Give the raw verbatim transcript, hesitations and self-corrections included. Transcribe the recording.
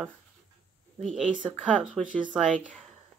The Ace of Cups, which is like